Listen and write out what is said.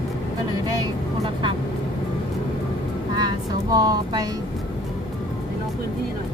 ก็เลยได้พลขับ พาสวไป ไปนอกพื้นที่หน่อย